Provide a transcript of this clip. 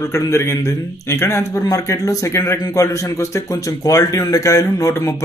పలకడం జరిగింది. ఇక్కడ అనంతపురం మార్కెట్ లో సెకండ్ రకం క్వాలిటీ విషయానికి వస్తే కొంచెం క్వాలిటీ ఉండే కాయలు 130.